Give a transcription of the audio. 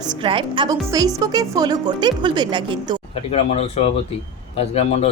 Subscribe এবং ফেসবুকে follow করতে ভুলবেন না কিন্তু। কাটিগড়া মণ্ডল সভাপতি, পাঁচগ্রাম মণ্ডল।